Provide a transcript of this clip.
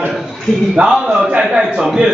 然后呢，再带总列。